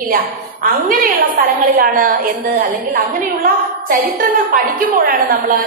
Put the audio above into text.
ഇല്ല. അങ്ങനെയുള്ള സ്ഥലങ്ങളിലാണ് എന്ത്, അല്ലെങ്കിൽ അങ്ങനെയുള്ള ചരിത്രങ്ങൾ പഠിക്കുമ്പോഴാണ് നമ്മൾ